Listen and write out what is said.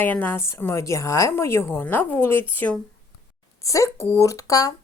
Нас. Ми одягаємо його на вулицю. Це куртка.